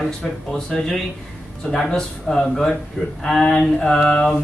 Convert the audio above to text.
Expect post-surgery. So that was good. Good. And.